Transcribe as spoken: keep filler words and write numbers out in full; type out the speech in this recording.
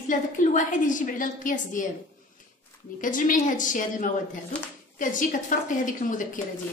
ثلاثة، كل واحد يجيب على القياس ديالو. ملي كتجمعي هاد الشيء، هاد المواد هادو، كتجي كتفرقي هذيك المذكرة ديالك.